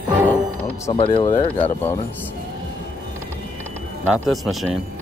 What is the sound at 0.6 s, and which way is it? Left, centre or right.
Speech, centre.